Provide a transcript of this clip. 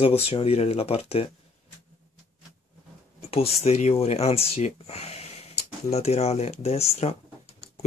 Cosa possiamo dire della parte posteriore, anzi laterale destra?